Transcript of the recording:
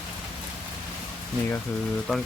นี่ก็คือต้น